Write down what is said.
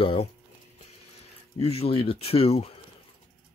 Dial. Usually the two.